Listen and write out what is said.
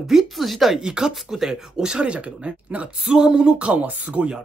ヴィッツ自体いかつくておしゃれじゃけどね。なんかつわもの感はすごいある。